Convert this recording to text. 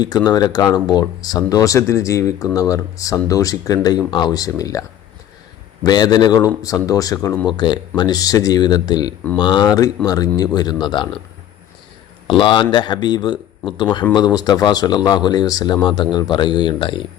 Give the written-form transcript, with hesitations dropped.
ജീവിക്കുന്നവരെ കാണുമ്പോൾ സന്തോഷത്തിൽ ജീവിക്കുന്നവർ സന്തോഷിക്കേണ്ടയും ആവശ്യമില്ല. വേദനകളും സന്തോഷങ്ങളുമൊക്കെ മനുഷ്യ ജീവിതത്തിൽ മാറി മറിഞ്ഞ് വരുന്നതാണ്. അള്ളാഹിന്റെ ഹബീബ് മുത്തു മുഹമ്മദ് മുസ്തഫ സ്വല്ലല്ലാഹു അലൈഹി വസല്ലമ തങ്ങൾ പറയുകയുണ്ടായി.